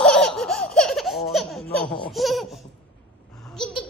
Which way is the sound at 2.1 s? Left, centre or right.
Centre.